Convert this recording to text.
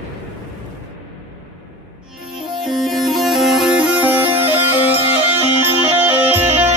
(no speech)